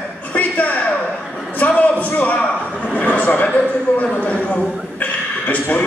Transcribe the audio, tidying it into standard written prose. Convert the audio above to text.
Pytel! Samoobsluha! Jako zavede, ty vole, no tak jako, jdeš po.